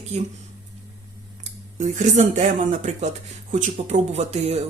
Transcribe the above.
Хризантема, наприклад, хочу попробувати.